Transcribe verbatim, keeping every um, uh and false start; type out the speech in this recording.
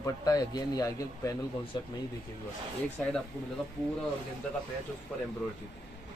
दुपट्टा again ये आ गया panel concept में ही। देखिए व्यूअर्स, एक साइड आपको मिलेगा पूरा ऑर्गेन्जा का पैच, उस पर एम्ब्रॉयडरी।